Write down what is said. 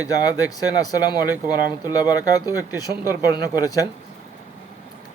যারা দেখছেন, আসসালামু আলাইকুম রহমতুল্লাহ বারাকাতু। একটি সুন্দর প্রশ্ন করেছেন।